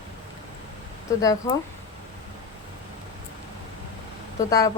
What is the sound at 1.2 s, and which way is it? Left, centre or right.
Speech, centre.